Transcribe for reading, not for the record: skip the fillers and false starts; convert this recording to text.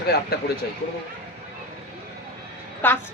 আটটা করে চাই, করে দেবো। কাজ।